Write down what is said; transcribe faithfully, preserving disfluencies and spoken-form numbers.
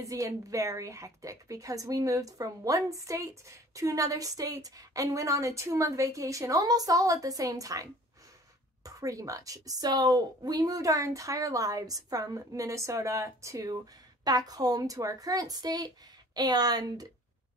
Busy and very hectic because we moved from one state to another state and went on a two-month vacation almost all at the same time, pretty much. So we moved our entire lives from Minnesota to back home to our current state, and